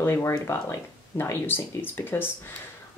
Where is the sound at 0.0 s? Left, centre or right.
Left.